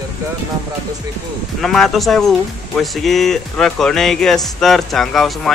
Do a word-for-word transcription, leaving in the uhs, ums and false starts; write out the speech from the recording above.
Harga enam ratus ribu. enam ratus ribu. Wis iki regane iki wis terjangkau semua.